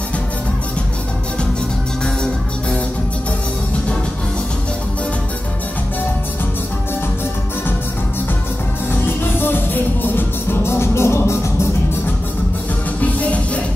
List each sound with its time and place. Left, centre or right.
9.0 s music: left